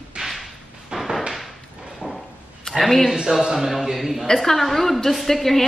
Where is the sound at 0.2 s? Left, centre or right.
Centre.